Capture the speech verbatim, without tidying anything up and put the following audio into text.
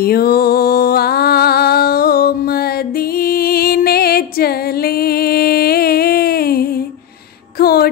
यो आओ मदीने चले।